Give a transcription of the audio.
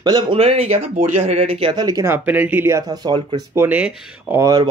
मतलब उन्होंने नहीं किया था, बोर्जा हेरेरा ने किया था, लेकिन हाँ पेनल्टी लिया था सॉल क्रिस्पो ने और।